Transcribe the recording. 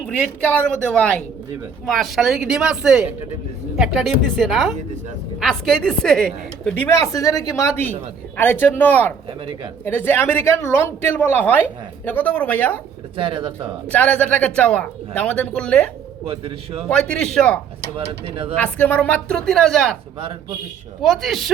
Red কালারের মধ্যে ভাই। জি ভাই। মার্শালের কি ডিম আছে? একটা ডিম দিছে। একটা ডিম দিছে না? দিয়ে দিছে আজকে। আজকেই দিছে। তো ডিমে আছে যেটা কি মাদি? এটা মাদি। আর হচ্ছে নর। আমেরিকান। এটা হচ্ছে American long tail বলা হয়। হ্যাঁ। এটা কত বড় ভাইয়া? এটা 4000 টাকা। 4000 টাকা চাওয়া। হ্যাঁ। দামাদামি করলে? 3500। 3500। আজকে বারে 3000। আজকে মারো মাত্র 3000। আজকে বারেন 2500। 2500।